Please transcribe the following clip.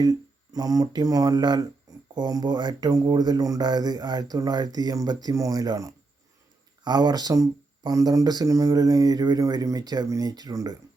Mammootty Mohanlal combo ഏറ്റവും കൂടുതൽ ഉണ്ടായത് 1983-ലാണ്. ആ വർഷം 12 സിനിമകളിലും ഇരുവരും ഒരുമിച്ച് അഭിനയിച്ചിട്ടുണ്ട്.